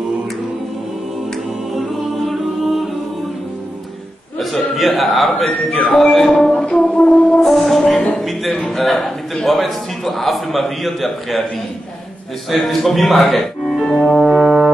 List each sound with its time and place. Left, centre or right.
1.7 s music: centre
4.4 s a man's voice: centre
6.5 s a sound: left
7.0 s music: left
7.3 s music: centre
8.6 s a man's voice: centre
12.4 s speech: centre
14.2 s brass instrument: centre